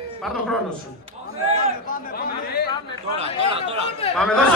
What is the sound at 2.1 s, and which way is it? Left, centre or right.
Chatter, left.